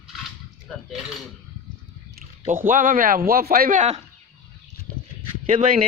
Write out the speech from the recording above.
ตั้งใจไปรุ่น บ่ครัวมาแม่ บัวไฟแม่ เฮ็ดไว้จั่งใด